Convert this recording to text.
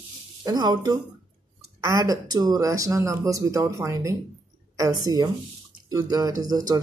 Then how to add two rational numbers without finding LCM. That is the